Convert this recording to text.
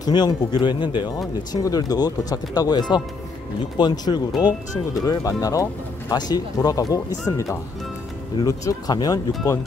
두 명 보기로 했는데요. 이제 친구들도 도착했다고 해서 6번 출구로 친구들을 만나러 다시 돌아가고 있습니다. 일로 쭉 가면 6번.